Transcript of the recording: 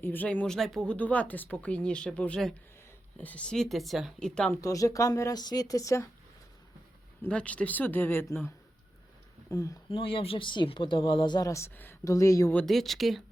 І вже й можна й погодувати спокійніше, бо вже світиться. І там теж камера світиться. Бачите, всюди видно. Ну, я вже всім подавала. Зараз долию водички.